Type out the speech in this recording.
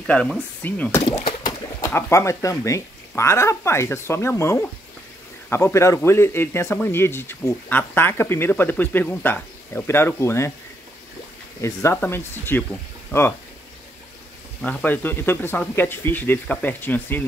Cara, mansinho. Rapaz, mas também... Para, rapaz, é só minha mão. Rapaz, o pirarucu, ele tem essa mania de, tipo, ataca primeiro pra depois perguntar. É o pirarucu, né? Exatamente esse tipo. Ó. Mas, rapaz, eu tô impressionado com o catfish dele ficar pertinho assim. Ele